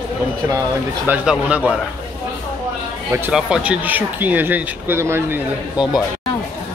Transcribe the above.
Vamos tirar a identidade da Luna agora. Vai tirar a fotinha de Chuquinha, gente. Que coisa mais linda. Vambora.